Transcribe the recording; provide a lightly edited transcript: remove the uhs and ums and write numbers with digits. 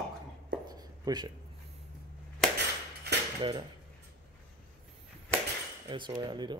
Push it. Better. Eso a little.